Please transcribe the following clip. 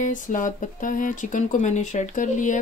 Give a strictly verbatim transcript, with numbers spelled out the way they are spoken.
सलाद पत्ता है। चिकन को मैंने श्रेड कर लिया है।